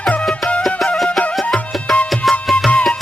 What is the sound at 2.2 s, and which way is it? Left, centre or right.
Music, centre.